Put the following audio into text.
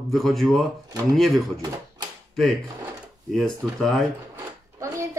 Wychodziło, nam nie wychodziło. Pyk. Jest tutaj. Pamiętaj.